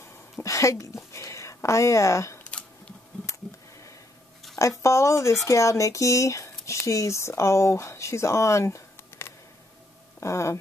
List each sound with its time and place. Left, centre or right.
0.0 s speech: left
4.6 s speech: left